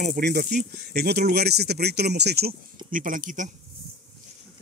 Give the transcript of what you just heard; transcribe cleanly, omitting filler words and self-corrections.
Estamos poniendo aquí. En otros lugares este proyecto lo hemos hecho. Mi palanquita.